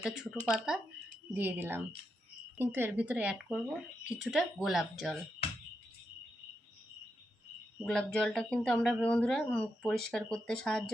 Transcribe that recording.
একটা ছোটো পাতা দিয়ে দিলাম। কিন্তু এর ভিতরে অ্যাড করব কিছুটা গোলাপ জল। গোলাপ জলটা কিন্তু আমরা বন্ধুরা মুখ পরিষ্কার করতে সাহায্য।